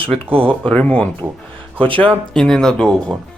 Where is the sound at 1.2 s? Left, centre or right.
Right.